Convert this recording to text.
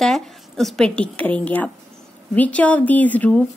है, उस पर टिक करेंगे आप। Which of these रूप।